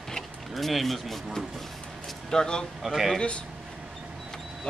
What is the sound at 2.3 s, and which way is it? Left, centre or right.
Speech, centre.